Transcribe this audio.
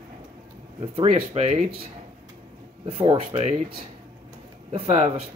The 3 of spades, the 4 of spades, the 5 of